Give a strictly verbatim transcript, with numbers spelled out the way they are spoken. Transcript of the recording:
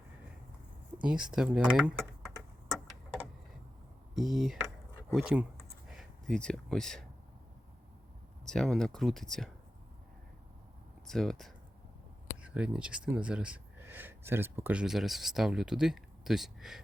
І вставляємо. І потім, дивіться, ось ця вона крутиться. Це от середня частина. Зараз, зараз покажу, зараз вставлю туди. Тобто.